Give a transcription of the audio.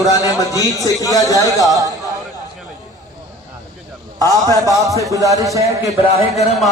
कुरान मजीद से किया जाएगा। आप अहबाब से गुजारिश है कि बराह करम।